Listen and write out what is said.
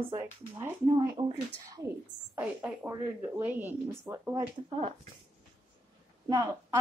Was like, what? No, I ordered tights. I ordered leggings. What the fuck? No.